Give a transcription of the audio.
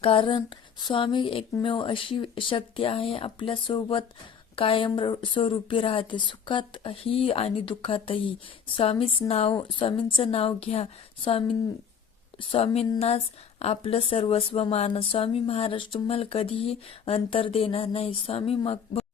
कारण स्वामी एकमेव अशी शक्ती आहे, आपल्यासोबत कायम स्वरूपी राहते, सुखातही आणि दुःखातही. स्वामींचं नाव घ्या, स्वामींनाच आपलं सर्वस्व माना. स्वामी महाराज तुम्हाला कधीही अंतर देणार नाही. स्वामी.